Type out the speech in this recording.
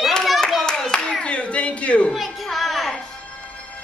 Round of applause. Thank you, thank you. Oh my gosh.